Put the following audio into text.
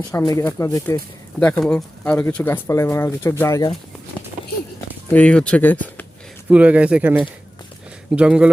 সামনে গিয়ে আপনাদেরকে দেখাবো আরো কিছু গাছপালা এবং আরো কিছু জায়গা। এই হচ্ছে গাইস পুরো গাইস এখানে জঙ্গল।